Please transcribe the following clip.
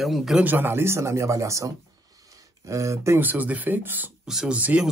É um grande jornalista, na minha avaliação. Tem os seus defeitos, os seus erros.